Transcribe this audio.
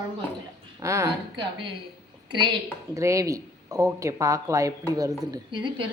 குழம்பு வைக்கல. ஆ. அதுக்கு அப்படியே gravy. Gravy. Okay, பார்க்கலாம் எப்படி வருதுன்னு. இது.